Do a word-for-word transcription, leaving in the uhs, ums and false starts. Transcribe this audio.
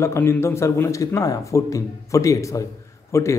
का न्यूनतम सर्वगुणज कितना आया, fourteen, forty eight, sorry forty eight.